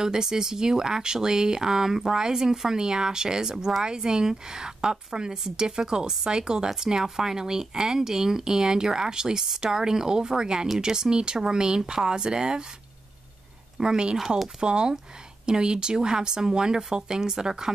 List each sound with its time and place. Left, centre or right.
0.0 s speech: centre
13.7 s speech: centre